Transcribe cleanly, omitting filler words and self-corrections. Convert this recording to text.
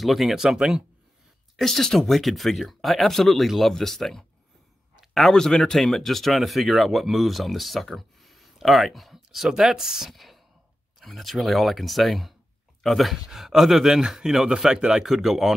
Looking at something. It's just a wicked figure. I absolutely love this thing. Hours of entertainment just trying to figure out what moves on this sucker. All right, so that's, I mean, that's really all I can say. Other than, you know, the fact that I could go on.